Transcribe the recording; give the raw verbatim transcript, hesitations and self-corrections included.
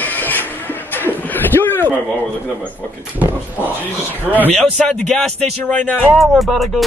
Yo, yo, yo. My mom, we're looking at my fucking... Jesus Christ. We outside the gas station right now. Oh, we're about to go.